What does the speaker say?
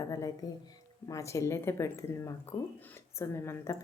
అయితే మా చెల్లి అయితే పెడుతుంది మాకు. సో మేమంతా.